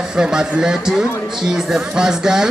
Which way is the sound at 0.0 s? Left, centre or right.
Centre.